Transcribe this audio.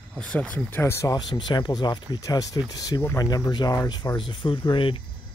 I've sent some tests off, some samples off to be tested to see what my numbers are as far as the food grade.